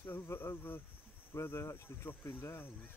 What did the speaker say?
Over where they're actually dropping down.